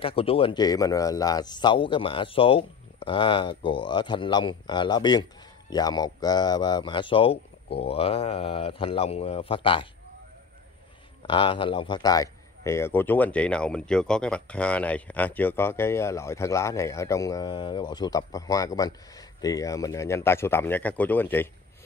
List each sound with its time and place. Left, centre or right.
0.0 s speech: left
11.2 s speech: centre